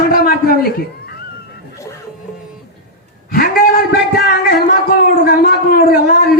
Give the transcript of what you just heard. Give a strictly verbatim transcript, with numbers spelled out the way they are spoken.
ಮಾಡ್ತೀರ ಅನ್ಲಿಕ್ಕೆ. ಹಂಗ ಎಲ್ಲಾರು ಬೆಟ್ಟ, ಹಂಗ ಹೆಣ್ಮಕ್ಳು ನೋಡ್ರು, ಗಂಡ್ಮಕ್ಳು ನೋಡ್ರು, ಎಲ್ಲಾರು.